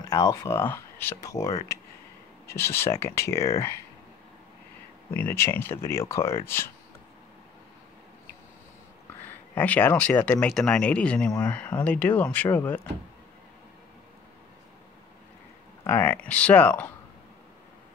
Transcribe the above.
Alpha support. Just a second here. We need to change the video cards. Actually, I don't see that they make the 980s anymore. Oh, they do, I'm sure of it. Alright, so.